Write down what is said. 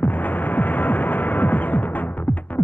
(no speech)